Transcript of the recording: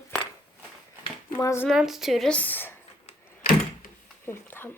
Ağzından tutuyoruz. Hı, tamam.